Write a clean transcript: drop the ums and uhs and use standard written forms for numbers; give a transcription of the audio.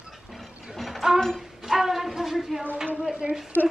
Ellen, I cut her tail a little bit. There's.